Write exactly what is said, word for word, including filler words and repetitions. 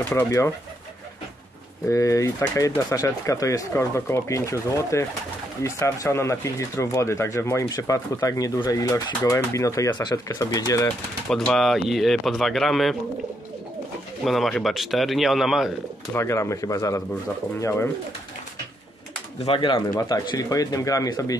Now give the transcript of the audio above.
Probio. I taka jedna saszetka to jest koszt około pięciu złotych i starcza ona na pięć litrów wody, także w moim przypadku tak niedużej ilości gołębi, no to ja saszetkę sobie dzielę po dwa, po dwa gramy. Ona ma chyba cztery, nie, ona ma dwa gramy chyba zaraz, bo już zapomniałem. dwa gramy ma, tak, czyli po jednym gramie sobie